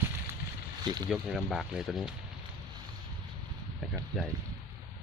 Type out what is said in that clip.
ฉีกยกยังลำบากเลยตัวนี้ นะครับใหญ่